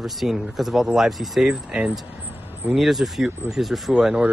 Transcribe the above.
Ever seen because of all the lives he saved, and we need his refuah in order.